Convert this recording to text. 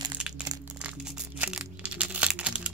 (no speech)